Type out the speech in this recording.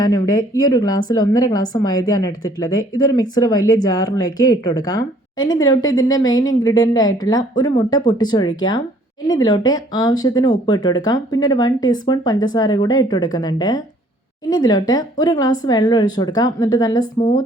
ഞാനിവിടെ ഈ ഒരു ഗ്ലാസ്സിൽ 1.5 ഗ്ലാസ് മൈദയാണ് എടുത്തിട്ടുള്ളത്. ഇതൊരു മിക്സർ വലിയ ജാറിലേക്ക് ഇട്ടുകൊടുക്കാം. ഇനി ഇതിലോട്ട് ഇതിന്റെ മെയിൻ ഇൻഗ്രീഡിയന്റ് ആയിട്ടുള്ള ഒരു മുട്ട പൊട്ടിച്ചൊഴിക്കാം. ഇനി ഇതിലോട്ട് ആവശ്യത്തിന് ഉപ്പ് ഇട്ട് കൊടുക്കാം. പിന്നെ ഒരു 1 ടീസ്പൂൺ പഞ്ചസാര കൂടെ ഇട്ട് കൊടുക്കുന്നുണ്ട്. ഇനി ഇതിലോട്ട് ഒരു ഗ്ലാസ് വെള്ളം ഒഴിച്ചു കൊടുക്കാം. എന്നിട്ട് നല്ല സ്മൂത്ത്